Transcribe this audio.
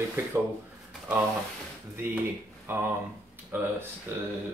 Pickle the